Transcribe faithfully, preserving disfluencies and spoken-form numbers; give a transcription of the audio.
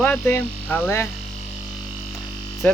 Але.